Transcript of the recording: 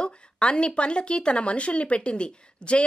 అన్ని పనులకి తన మనుషుల్ని పెట్టింది. జయ.